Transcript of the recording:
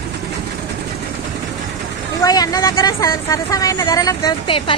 ఇగో ఈ అన్న దగ్గర సరసమైన ధరలకు దొరుకుతాయి.